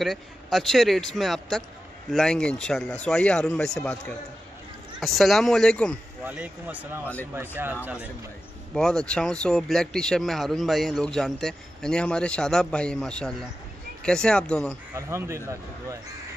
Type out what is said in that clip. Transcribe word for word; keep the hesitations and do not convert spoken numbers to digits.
अच्छे रेट्स में आप तक लाएंगे इंशाल्लाह। सो आइए हारून भाई से बात करते हैं। अस्सलाम वालेकुम। वालेकुम अस्सलाम। वासिम भाई, क्या हाल चाल है? बहुत अच्छा हूँ। सो black T shirt में हारून भाई हैं, लोग जानते हैं, यानी हमारे शादाब भाई हैं माशाल्लाह। कैसे हैं आप दोनों? अल्हम्दुलिल्लाह, दुआ है।